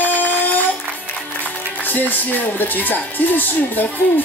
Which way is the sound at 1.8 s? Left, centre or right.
Left.